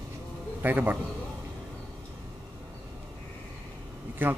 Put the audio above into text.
Tighter button. You cannot.